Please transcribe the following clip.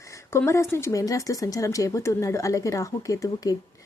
కుంభరాశి నుంచి మీనరాశిలో సంచారం చేయబోతున్నాడు. అలాగే రాహు కేతువు.